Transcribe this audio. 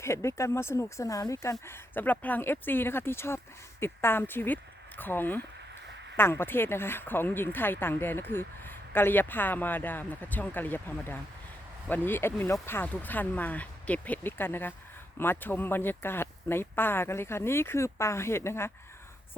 เห็ดด้วยกันมาสนุกสนานด้วยกันสำหรับพลัง FC นะคะที่ชอบติดตามชีวิตของ ต่างประเทศนะคะ ของหญิงไทยต่างแดนก็คือกัลยาภามาดามนะคะ ช่องกัลยาภามาดาม วันนี้แอดมินนกพาทุกท่านมาเก็บเห็ดด้วยกันนะคะ มาชมบรรยากาศในป่ากันเลยค่ะ นี่คือป่าเห็ดนะคะ